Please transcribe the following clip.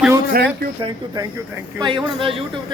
You, thank you, thank you, thank you, thank you. بھائی ہناں دا YouTube۔